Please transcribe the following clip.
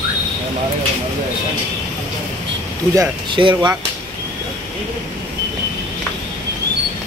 मारेगा तो मर जाएगा। तुझ्या शेर वा.